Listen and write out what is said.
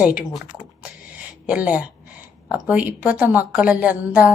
ആയിട്ടും കൊടുക്കും അല്ലേ? അപ്പോൾ ഇപ്പോഴത്തെ മക്കളെല്ലാം എന്താണ്?